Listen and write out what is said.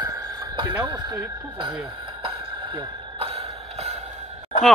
Genau auf der Pufferhöhe. Hier.